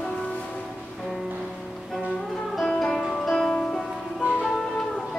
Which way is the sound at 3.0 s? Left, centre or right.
Centre.